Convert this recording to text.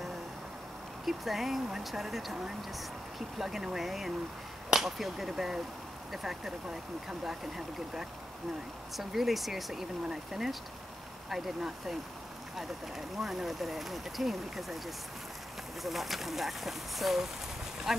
Keep playing one shot at a time, just keep plugging away, and I'll feel good about the fact that if I can come back and have a good back nine. So really seriously, even when I finished, I did not think either that I had won or that I had made the team, because it was a lot to come back from. So I'm